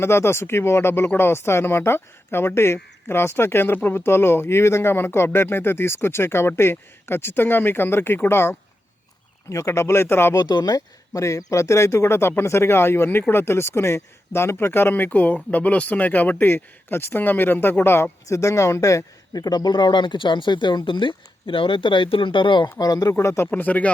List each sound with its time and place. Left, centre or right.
0.0 s speech: left
10.3 s speech: left
22.8 s speech: left
23.1 s speech: left
23.5 s speech: centre